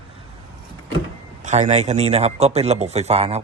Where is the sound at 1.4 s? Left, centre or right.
Right.